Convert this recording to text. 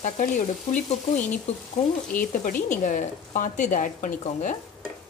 தக்காளியோட புளிப்புக்கும் இனிப்புக்கும் ஏற்றபடி நீங்கள் பார்த்து இதை ஆட் பண்ணிக்கோங்க.